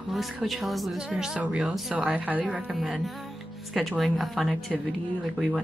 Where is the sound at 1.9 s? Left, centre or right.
Centre.